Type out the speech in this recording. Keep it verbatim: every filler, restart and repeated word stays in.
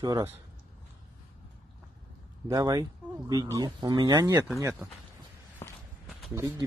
Еще раз. Давай, беги. У меня нету, нету. Беги.